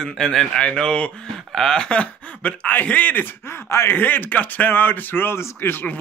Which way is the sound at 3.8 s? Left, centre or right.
Left.